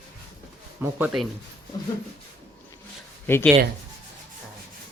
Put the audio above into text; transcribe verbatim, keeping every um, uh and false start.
મફત નહીં એ કે.